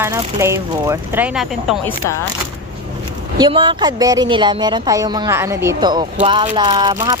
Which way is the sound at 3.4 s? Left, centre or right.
Centre.